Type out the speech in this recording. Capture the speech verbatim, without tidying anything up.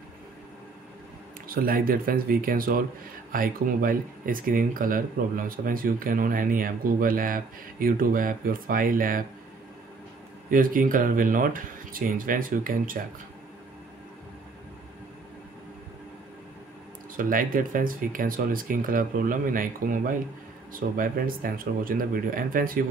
So like that friends, we can solve iQOO mobile screen color problem. So friends, you can on any app, Google app, YouTube app, your file app, your screen color will not change. Friends, you can check. So like that friends, we can solve screen color problem in iQOO mobile. So bye friends, thanks for watching the video. And friends, you